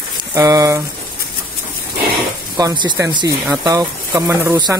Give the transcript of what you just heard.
Konsistensi atau kemenerusan.